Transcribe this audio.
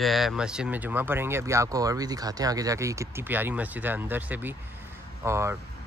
जो है मस्जिद में जुम्मा पढ़ेंगे। अभी आपको और भी दिखाते हैं आगे जाके ये कितनी प्यारी मस्जिद है अंदर से भी और।